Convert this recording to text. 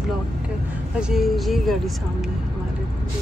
Block के। और ये गाड़ी सामने हमारे।